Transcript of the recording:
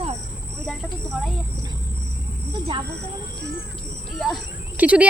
ওই ডালটা তো ধরাই যাচ্ছে না। তো যাবো তো। কিছু দিয়ে।